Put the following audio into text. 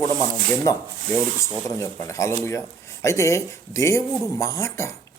కూడా మనం విందాం. దేవుడికి స్తోత్రం చెప్పండి. హల్లెలూయా. అయితే దేవుడు మాట.